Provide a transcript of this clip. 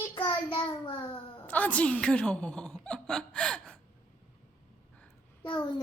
아, 징그러워.